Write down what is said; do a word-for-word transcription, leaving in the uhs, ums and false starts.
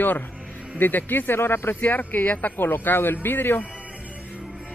Desde aquí se logra apreciar que ya está colocado el vidrio.